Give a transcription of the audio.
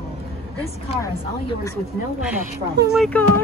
This car is all yours with no one up front. Oh my god.